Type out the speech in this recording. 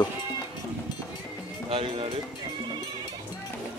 Ale, ale.